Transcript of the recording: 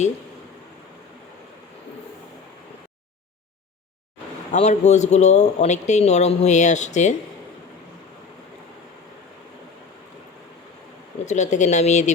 আমার গোশগুলো অনেকটাই নরম হয়ে আসছে। চুলা থেকে নামিয়ে দিব।